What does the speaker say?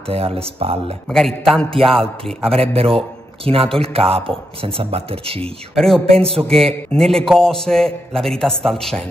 Alle spalle. Magari tanti altri avrebbero chinato il capo senza batter ciglio. Però io penso che nelle cose la verità sta al centro.